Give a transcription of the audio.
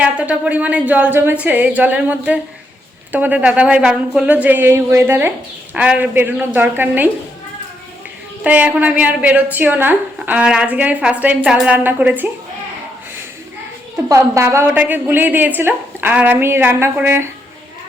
এতটা পরিমাণে জল জমেছে, এই জলের মধ্যে তোমাদের দাদাভাই বারণ করলো যে এই ওয়েদারে আর বেরোনোর দরকার নেই, তাই এখন আমি আর বেরোচ্ছিও না। আর আজকে আমি ফার্স্ট টাইম তাল রান্না করেছি। তো বাবা ওটাকে গুলিয়ে দিয়েছিল আর আমি রান্না করে।